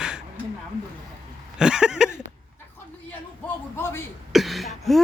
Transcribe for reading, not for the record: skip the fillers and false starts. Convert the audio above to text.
เห็นหน้ามันโดน จักคนคือเอียลูกพ่อบุญพ่อพี่